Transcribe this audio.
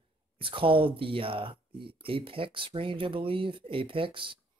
It's called the Apeks range, I believe. Apeks.